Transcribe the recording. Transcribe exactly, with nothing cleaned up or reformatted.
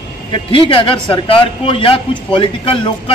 कि ठीक है, अगर सरकार को या कुछ पॉलिटिकल लोग का।